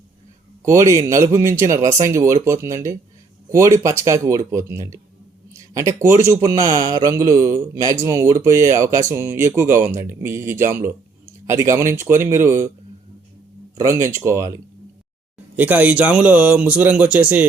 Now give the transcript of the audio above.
కోడి నలుపు మించిన రసంగి ఓడిపోతుందండి. కోడి పచ్చకాకి ఓడిపోతుందండి. అంటే కోడి చూపున్న రంగులు మ్యాక్సిమం ఓడిపోయే అవకాశం ఎక్కువగా ఉందండి మీ ఈ జామ్లో. అది గమనించుకొని మీరు రంగు ఎంచుకోవాలి. ఇక ఈ జాములో ముసుగు రంగు వచ్చేసి